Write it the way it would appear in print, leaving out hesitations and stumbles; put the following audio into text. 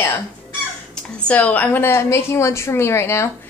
Yeah. So I'm making lunch for me right now.